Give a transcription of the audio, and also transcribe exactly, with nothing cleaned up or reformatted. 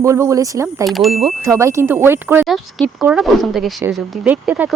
বলবো বলেছিলাম, তাই বলবো। সবাই কিন্তু ওয়েট করে যাও, স্কিপ করো না, প্রথম থেকে শেষ অবধি দেখতে থাকো।